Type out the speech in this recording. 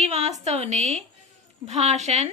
श्रीवास्तव ने भाषण।